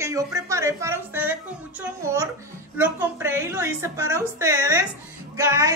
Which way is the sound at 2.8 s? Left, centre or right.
Centre.